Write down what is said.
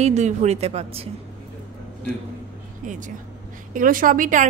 2 ভরিতে পাচ্ছে। 2 ভরি। এই যে এগুলো সবই।